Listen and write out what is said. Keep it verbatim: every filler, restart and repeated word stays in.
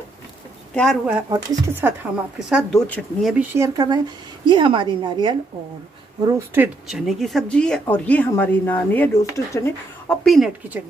तैयार हुआ है। और इसके साथ हम आपके साथ दो चटनियाँ भी शेयर कर रहे हैं। ये हमारी नारियल और रोस्टेड चने की सब्जी है और ये हमारी नारियल रोस्टेड चने और पीनट की चटनी।